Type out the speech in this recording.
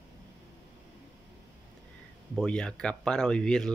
Boyacá para vivir.